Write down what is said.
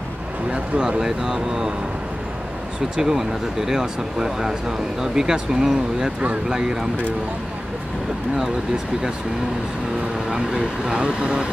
यात्रुहरूलाई त अब सोचेको भन्दा त धेरै असर परिरहेछ। अन्त विकास हुनु यात्रुहरूको लागि राम्रै हो होइन, अब देश विकास हुनु राम्रै कुरा हो, तर।